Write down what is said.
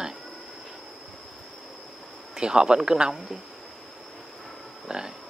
Thì họ vẫn cứ nóng chứ. Đấy.